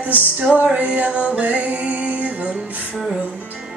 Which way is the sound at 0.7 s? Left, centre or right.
Right.